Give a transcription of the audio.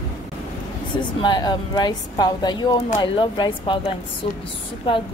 This is my rice powder. You all know I love rice powder and soap. It's super good.